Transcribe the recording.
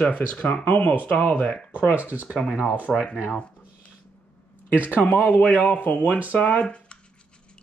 Stuff is almost all that crust is coming off right now. It's come all the way off on one side.